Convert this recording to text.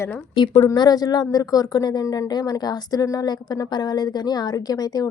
ఇప్పుడున్న రోజుల్లో అందరూ కోరుకునేది ఏంటంటే మనకి ఆస్తులున్నా లేకపోయినా పర్వాలేదు కానీ ఆరోగ్యం అయితే.